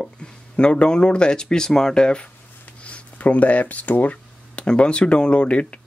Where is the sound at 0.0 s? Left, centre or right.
Centre.